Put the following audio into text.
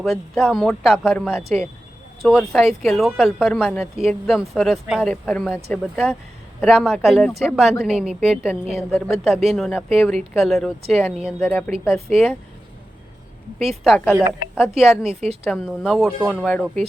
બધા મોટા ફરમાં છે, ચોર સાઈઝ કે લોકલ ફરમાં નથી, એકદમ સરસ ભારે ફરમાં છે બધા. રામા કલર છે બાંધણીની પેટર્નની અંદર, બધા બહેનોના ફેવરિટ કલરો છે. આની અંદર આપણી પાસે પિસ્તા કલર, અત્યારની સિસ્ટમનો નવો ટોનવાળો.